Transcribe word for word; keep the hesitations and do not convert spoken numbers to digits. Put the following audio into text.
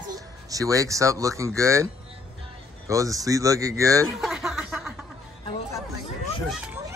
She wakes up looking good. Goes to sleep looking good. I woke up like this.